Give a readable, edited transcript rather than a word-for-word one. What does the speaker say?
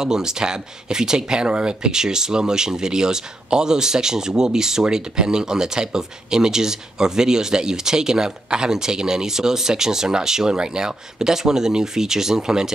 Albums tab, if you take panoramic pictures, slow motion videos, all those sections will be sorted depending on the type of images or videos that you've taken. I haven't taken any, so those sections are not showing right now, but that's one of the new features implemented.